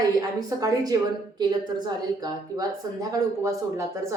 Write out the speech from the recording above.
आम्ही सकाळी जेवण केलं तर चालेल का किंवा संध्याकाळी उपवास सोडला तर?